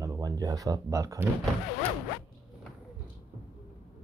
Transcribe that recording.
Number 1 जो है balcony.